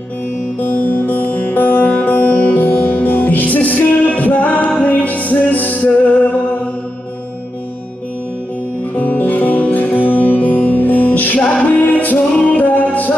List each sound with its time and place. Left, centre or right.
0.6 s music: left
8.9 s music: left